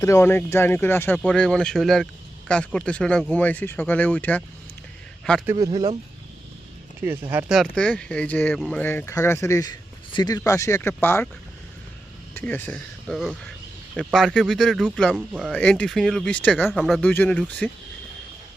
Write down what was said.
অনেক জার্নি করে আসার পরে মানে শরীর আর কাজ করতেছিল না, ঘুমাইছি। সকালে উঠা হাঁটতে বের হইলাম, ঠিক আছে। হাঁটতে হাঁটতে এই যে মানে খাগড়াছড়ি সিটির পাশে একটা পার্ক, ঠিক আছে। তো এই পার্কের ভিতরে ঢুকলাম, এন্ট্রি ফি নিল 20 টাকা, আমরা দুইজনে ঢুকছি।